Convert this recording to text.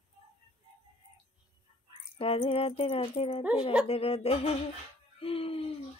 Radhe Radhe Radhe Radhe Radhe Radhe.